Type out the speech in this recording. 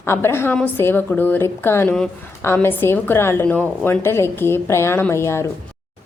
అబ్రహాము సేవకుడు రిబ్కాను ఆమె సేవకురాళ్లను ఒంటెలెక్కి ప్రయాణమయ్యారు.